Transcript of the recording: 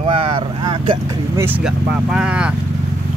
Keluar agak gerimis nggak apa-apa.